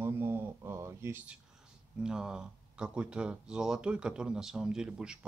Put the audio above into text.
По-моему, есть какой-то золотой, который на самом деле больше